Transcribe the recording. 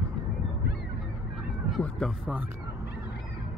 What the fuck?